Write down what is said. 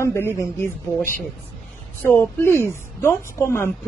Believe in this bullshit. So please don't come and.